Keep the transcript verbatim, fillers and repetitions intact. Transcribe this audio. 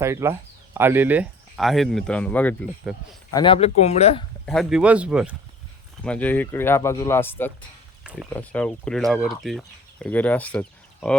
साईडला आलेले आहेत मित्रांनो, बघितलं तर. आणि आपले कोंबड्या ह्या दिवसभर म्हणजे इकडे या बाजूला असतात, इथं अशा उकरीडावरती वगैरे असतात.